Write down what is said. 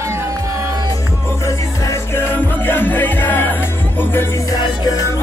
Pour que tu saches que mon cœur. Pour que tu saches que.